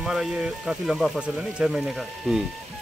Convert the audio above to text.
हमारा ये काफ़ी लंबा फसल है, नहीं 6 महीने का।